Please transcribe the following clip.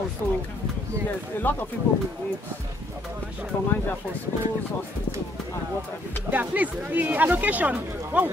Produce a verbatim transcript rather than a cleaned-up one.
So yes, a lot of people will need Commander for schools, hospitals, and what have you. Yeah, please, the allocation, what will